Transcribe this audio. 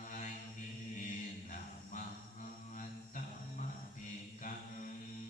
Nina mantamabhikaṃ.